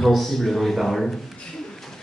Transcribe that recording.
Incompréhensible dans les paroles.